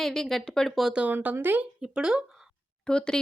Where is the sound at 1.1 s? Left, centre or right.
Right.